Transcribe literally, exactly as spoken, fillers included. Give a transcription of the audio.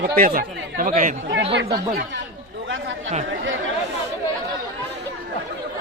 फक्त याचा हे बघा, डबल डबल. हा.